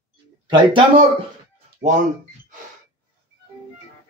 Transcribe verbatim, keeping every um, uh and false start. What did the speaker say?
Play demo. One.